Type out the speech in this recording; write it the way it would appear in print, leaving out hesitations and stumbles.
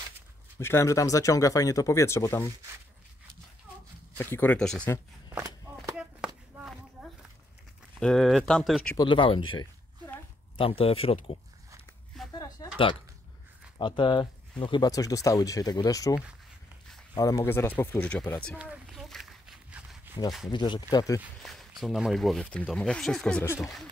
Myślałem, że tam zaciąga fajnie to powietrze, bo tam taki korytarz jest, nie? O, kwiaty dla może. Tamte już ci podlewałem dzisiaj. Które? Tamte w środku. Na tarasie? Tak. A te, no chyba coś dostały dzisiaj tego deszczu. Ale mogę zaraz powtórzyć operację. Jasne, widzę, że kwiaty są na mojej głowie w tym domu, jak wszystko zresztą.